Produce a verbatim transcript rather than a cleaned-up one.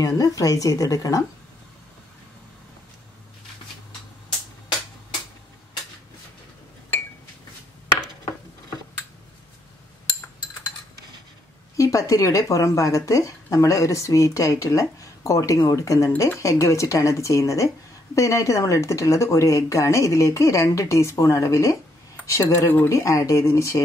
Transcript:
ഒന്ന് ഫ്രൈ ചെയ്തെടുക്കണം. ഈ പത്തിരിയുടെ പുറം ഭാഗത്ത് നമ്മൾ ഒരു സ്വീറ്റ് ആയിട്ടുള്ള കോട്ടിങ് കൊടുക്കുന്നുണ്ട്. എഗ്ഗ് വെച്ചിട്ടാണ് ഇത് ചെയ്യുന്നത്. അപ്പോൾ ഇതിനായിട്ട് നമ്മൾ എടുത്തിട്ടുള്ളത് ഒരു എഗ്ഗാണ്. ഇതിലേക്ക് രണ്ട് ടീസ്പൂൺ അളവിൽ ഷുഗർ കൂടി ആഡ് ചെയ്തതിന് ശേഷം.